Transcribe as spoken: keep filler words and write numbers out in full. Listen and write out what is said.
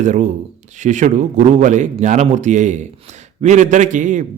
శిష్యుడు గురువు వలె జ్ఞానమూర్తియే. వీరిద్దరికీ.